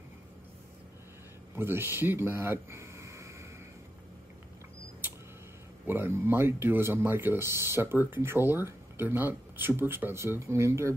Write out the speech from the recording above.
With a Heatmat, what I might do is I might get a separate controller. They're not super expensive. I mean, they're